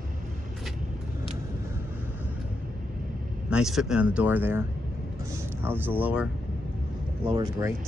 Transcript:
Nice fitment on the door there. How's the lower? Lower's great.